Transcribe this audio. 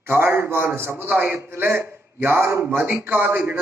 தாழ்வான சமுதாயத்துல யாரும் மதிக்காத.